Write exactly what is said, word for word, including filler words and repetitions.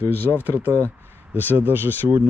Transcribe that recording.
То есть завтра-то, если я даже сегодня